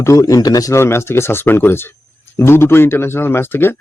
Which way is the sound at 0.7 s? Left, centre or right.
Left.